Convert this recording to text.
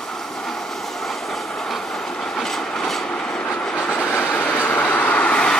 (no speech)